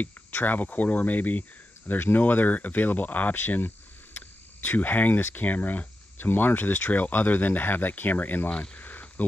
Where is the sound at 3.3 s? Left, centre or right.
Left.